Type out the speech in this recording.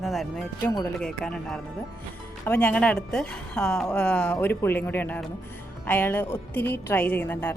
ഏറ്റവും കൂടുതൽ കേൾക്കാനുണ്ടായിരുന്നത്. അപ്പോൾ ഞങ്ങളുടെ അടുത്ത് ഒരു പുള്ളിയും കൂടി ഉണ്ടായിരുന്നു. അയാൾ ഒത്തിരി ട്രൈ ചെയ്യുന്നുണ്ടായിരുന്നു.